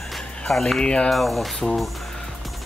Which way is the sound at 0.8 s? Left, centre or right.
Left.